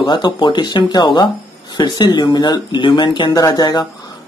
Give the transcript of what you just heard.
होगा तो पोटेशियम क्या होगा, फिर से ल्यूमेन के अंदर आ जाएगा।